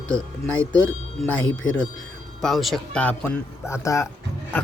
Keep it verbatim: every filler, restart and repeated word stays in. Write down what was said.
नाहीतर नाही फिरत. पाहू शकता आपण आता.